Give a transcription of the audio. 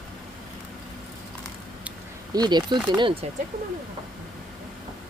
이 랩소디는 제가 쬐끄만한 거.